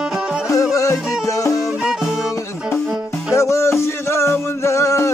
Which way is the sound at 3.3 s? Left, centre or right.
Left.